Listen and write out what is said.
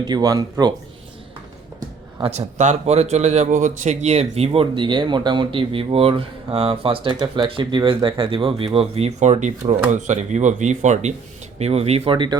21 Pro। আচ্ছা, তারপরে চলে যাব হচ্ছে গিয়ে ভিভোর দিকে। মোটামুটি ভিভোর ফার্স্টে একটা ফ্ল্যাগশিপ ডিভাইস দেখাই দিব, Vivo V40 Pro, sorry, Vivo V40। Vivo V40টা।